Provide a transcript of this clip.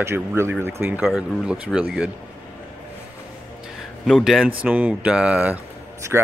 Actually a really, really clean car. It looks really good. No dents, no scratches.